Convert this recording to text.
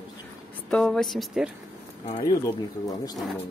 180 лир. И удобненько, главное, что.